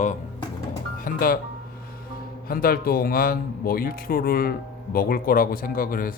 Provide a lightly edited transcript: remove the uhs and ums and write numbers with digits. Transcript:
한 달 동안 뭐 1kg를 먹을 거라고 생각을 해서.